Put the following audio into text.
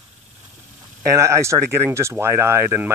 And I started getting just wide-eyed, and